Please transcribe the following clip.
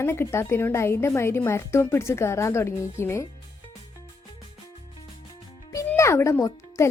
കിട്ടാത്തതിനോണ്ട് അതിന്റെ മാതിരി മരത്തും പിടിച്ച് കയറാൻ തുടങ്ങിയിരിക്കുന്നു. പിന്നെ അവിടെ മൊത്തം.